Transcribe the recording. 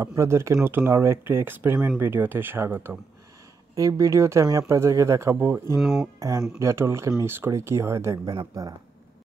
আপনাদেরকে নতুন আরও একটি এক্সপেরিমেন্ট ভিডিওতে স্বাগতম। এই ভিডিওতে আমি আপনাদেরকে দেখাবো ইনো অ্যান্ড ডেটলকে মিক্স করে কি হয় দেখবেন আপনারা।